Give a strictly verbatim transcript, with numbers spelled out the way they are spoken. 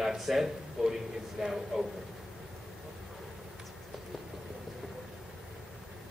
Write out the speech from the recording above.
That said, voting is now open.